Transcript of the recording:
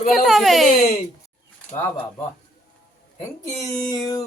খেতে হবে। বাহ বাহ বাহ, thank you.